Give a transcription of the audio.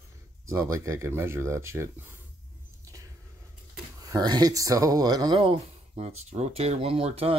It's not like I can measure that shit. Alright, so I don't know. Let's rotate it one more time.